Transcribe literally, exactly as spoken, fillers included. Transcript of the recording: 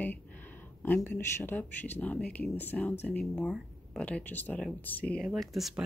I'm gonna shut up. She's not making the sounds anymore, but I just thought I would see. I like this.